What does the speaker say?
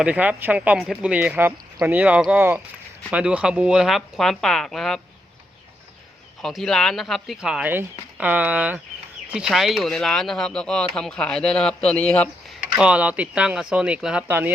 วัสดีครับ ช่างต้อมเพชรบุรีครับ วันนี้เราก็ มาดูคาบูนะครับ ควานปากนะครับ ของที่ร้านนะครับที่ขาย ที่ใช้อยู่ในร้านนะครับ แล้วก็ทำขายด้วยนะครับ ตัวนี้ครับ ก็เราติดตั้งกับโซนิกแล้วครับ ตอนนี้